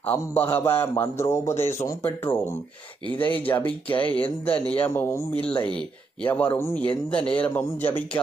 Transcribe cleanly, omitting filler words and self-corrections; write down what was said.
அம்பகவ மந்திரோபதேசம் பெற்றோம். இதை ஜபிக்க எந்த நியமமும் இல்லை. எவரும் எந்த நேரமும் ஜபிக்கலாம்.